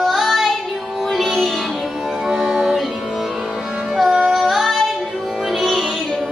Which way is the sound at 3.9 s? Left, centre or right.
Centre.